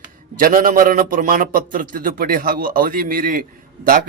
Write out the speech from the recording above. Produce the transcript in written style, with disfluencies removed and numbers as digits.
ಜನನ ಮರಣ ಪ್ರಮಾಣ ಪತ್ರ ತಿದ್ದುಪಡಿ ಹಾಗೂ ಅವಧಿ ಮೀರಿ ದಾಖಲೆ.